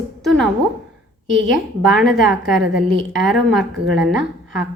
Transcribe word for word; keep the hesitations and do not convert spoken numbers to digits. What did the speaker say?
ಸುತ್ತು ನಾವು ಹೀಗೆ ಬಾಣದ ಆಕಾರದಲ್ಲಿ ಆ್ಯರೋ ಮಾರ್ಕ್ಗಳನ್ನು ಹಾಕ್.